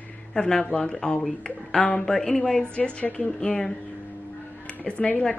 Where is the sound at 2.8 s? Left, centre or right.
Left.